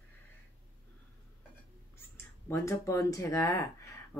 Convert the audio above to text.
먼저 번 제가